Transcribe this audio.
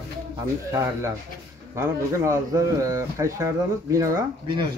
Hamda shaharlar. Mana bugun hozir qaysi shahardamiz? Binoga? Bino.